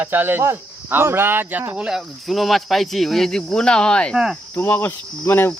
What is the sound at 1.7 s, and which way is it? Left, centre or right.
Speech, centre.